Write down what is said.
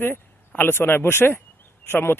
আলোচনায় বসে সম্মতি।